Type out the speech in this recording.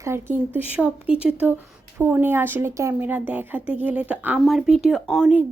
কিন্তু সব কিছু তো ফোনে আসলে ক্যামেরা দেখাতে গেলে তো আমার ভিডিও অনেক।